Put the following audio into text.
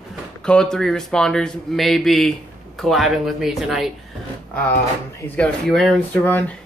Code 3 Responders may be collabing with me tonight. He's got a few errands to run.